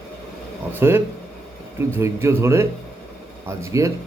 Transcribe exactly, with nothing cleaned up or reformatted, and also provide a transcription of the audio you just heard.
অতএব একটু ধৈর্য ধরে আজকের।